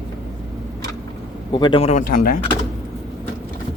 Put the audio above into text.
উপরটা মোটামুটি ঠান্ডা।